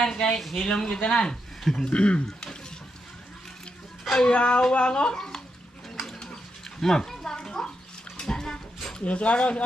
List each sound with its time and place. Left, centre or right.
0.0 s speech: centre
0.4 s speech: centre
0.7 s speech: centre
1.9 s speech: left
4.3 s a child's voice: left
6.8 s a sound: centre
8.2 s music: centre
9.0 s speech: left